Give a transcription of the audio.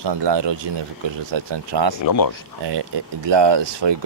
Dla rodziny wykorzystać ten czas. No można. Dla swojego